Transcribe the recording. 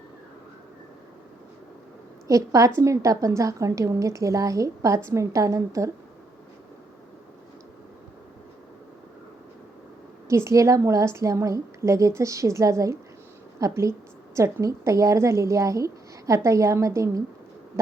एक 5 मिनटं आपण झाकण ठेवून घेतलेलं आहे. 5 मिनिटानंतर किसलेला मुळा असल्यामुळे लगेचच शिजला जाईल. आपली चटणी तयार झालेली आहे. आता यामध्ये मी